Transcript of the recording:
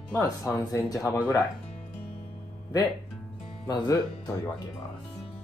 まあ3センチ幅ぐらいでまず取り分けます。